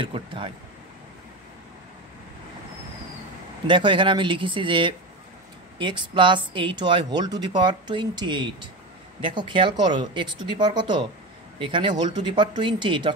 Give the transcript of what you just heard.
করতে হয়। দেখো, এখানে আমি লিখেছি যে x plus 8y whole to the power 28। দেখো, খেয়াল করো, x to the পাওয়ার কত এখানে? Whole to the power 28।